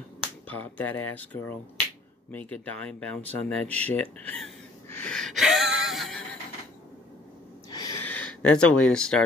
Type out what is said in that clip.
Pop that ass, girl. Make a dime bounce on that shit. That's a way to start.